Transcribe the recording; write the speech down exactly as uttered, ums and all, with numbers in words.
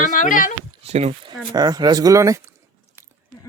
આમ આવડે આનું? શીનું? હા, રસગુલ્લો ને.